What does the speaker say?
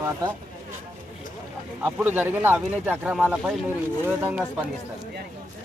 తర్వాత అప్పుడు జరిగిన అవినీతి అక్రమాలపై మీరు ఏ విధంగా స్పందిస్తారు?